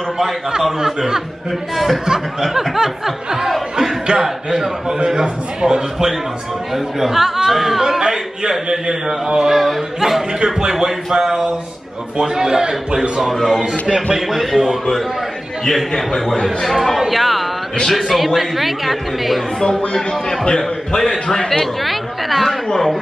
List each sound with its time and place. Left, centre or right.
0.7 s a man's voice: centre
6.7 s a man's voice: centre
13.2 s a woman's voice: centre
19.8 s a man's voice: centre
21.0 s a man's voice: centre